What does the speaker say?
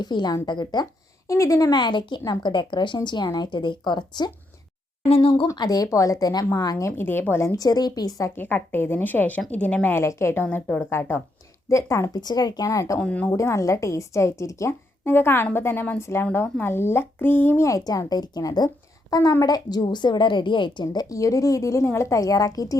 ഫീലാണ് കേട്ടോ കിട്ടുക. ഇനി ഇതിന്റെ മേലേക്ക് നമുക്ക് ഡെക്കറേഷൻ ചെയ്യാനായിട്ട് ഇതേ കുറച്ച് നുങ്കും അതേപോലെ തന്നെ മാങ്ങയും ഇതേപോലെ ചെറിയ പീസാക്കി കട്ട് ചെയ്തതിന് ശേഷം ഇതിന്റെ മേലേക്കായിട്ട് ഒന്ന് ഇട്ട് കൊടുക്കാം കേട്ടോ. ഇത് തണുപ്പിച്ച് കഴിക്കാനായിട്ട് ഒന്നും കൂടി നല്ല ടേസ്റ്റ് ആയിട്ടിരിക്കുക. നിങ്ങൾക്ക് കാണുമ്പോൾ തന്നെ മനസ്സിലാവുണ്ടോ, നല്ല ക്രീമി ആയിട്ടാണ് കേട്ടോ ഇരിക്കുന്നത്. അപ്പം നമ്മുടെ ജ്യൂസ് ഇവിടെ റെഡി ആയിട്ടുണ്ട്. ഈ ഒരു രീതിയിൽ നിങ്ങൾ തയ്യാറാക്കിയിട്ട്.